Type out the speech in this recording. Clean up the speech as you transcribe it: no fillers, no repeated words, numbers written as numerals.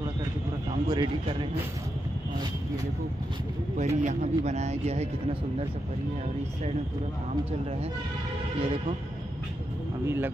थोड़ा करके पूरा काम को रेडी कर रहे हैं। और ये देखो परी यहाँ भी बनाया गया है, कितना सुंदर सा परी है। और इस साइड में पूरा काम चल रहा है। ये देखो अभी।